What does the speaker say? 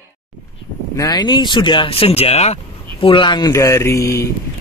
Nah, ini sudah senja, pulang dari